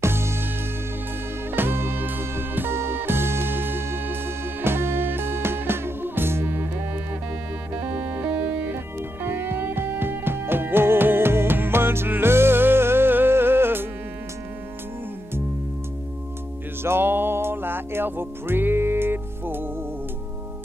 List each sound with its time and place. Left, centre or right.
0.0 s music: right
1.5 s music: right
9.2 s music: right
16.8 s music: right